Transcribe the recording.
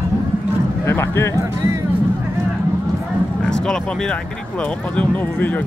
É Marquinhos. Escola Família Agrícola, vamos fazer um novo vídeo aqui.